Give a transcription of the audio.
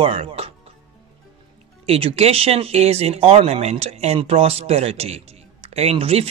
Work. Education is an ornament and prosperity and.